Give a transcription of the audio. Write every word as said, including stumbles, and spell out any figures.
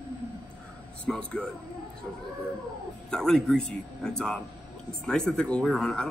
Smells good. Smells really good. It's not really greasy. It's um, it's nice and thick all the way around. I don't.